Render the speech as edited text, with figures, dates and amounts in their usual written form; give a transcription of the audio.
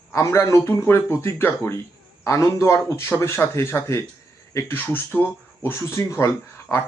আমরা নতুন করে প্রতিজ্ঞা করি, আনন্দ আর উৎসবের সাথে সাথে একটি সুস্থ ও সুশৃঙ্খল।